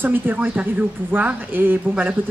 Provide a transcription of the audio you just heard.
Mitterrand est arrivé au pouvoir et bon, bah, la